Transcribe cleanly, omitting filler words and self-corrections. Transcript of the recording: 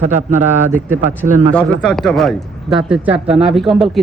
আপনারা দেখতে পাচ্ছিলেন মাশাআল্লাহ। দাঁতে চারটা ভাই। দাঁতের চারটা, নাভি কম্বল কি?